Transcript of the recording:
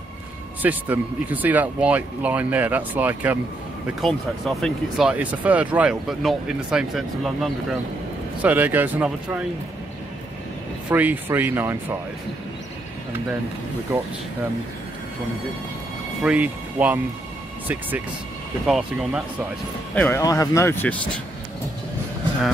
System, you can see that white line there, that's like the contact. So I think it's a third rail, but not in the same sense of London Underground. So there goes another train, 3395. And then we've got, which one is it? 3166 departing on that side. Anyway, I have noticed